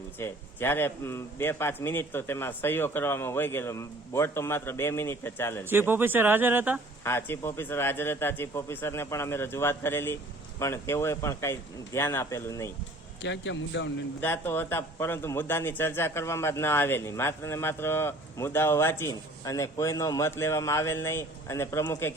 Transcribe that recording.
છે. જ્યારે 2-5 મિનિટ તો તેમાં સહીઓ કરવામાં વહી ગયેલો, બોર્ડ તો માત્ર 2 મિનિટ જ ચાલેલ છે. ચીફ ઓફિસર હાજર હતા? હા, ચીફ ઓફિસર હાજર હતા. ચીફ ઓફિસરને પણ અમે રજૂઆત કરેલી, પણ તેઓએ પણ કાંઈ ધ્યાન આપેલું નહીં. ક્યાં ક્યાં મુદ્દાઓને? મુદ્દા તો હતા, પરંતુ મુદ્દાની ચર્ચા કરવામાં જ ન આવેલી. માત્ર ને માત્ર મુદ્દાઓ વાંચી અને કોઈનો મત લેવામાં આવેલ નહીં અને પ્રમુખે.